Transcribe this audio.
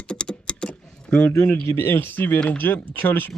Gördüğünüz gibi eksi verince çalışmıyor.